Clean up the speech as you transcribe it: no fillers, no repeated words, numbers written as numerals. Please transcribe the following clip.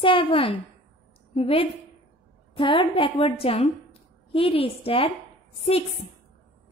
7. With third backward jump, he reached at 6.